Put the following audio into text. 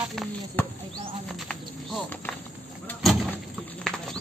Ay, ano? Go.